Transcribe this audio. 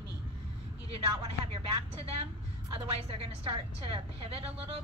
You do not want to have your back to them, otherwise they're going to start to pivot a little.